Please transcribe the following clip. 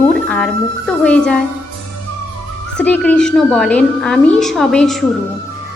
আর মুক্ত হয়ে যায়। শ্রীকৃষ্ণ বলেন, আমি সবে শুরু।